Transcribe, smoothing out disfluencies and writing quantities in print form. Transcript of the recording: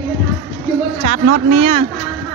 Chart not near.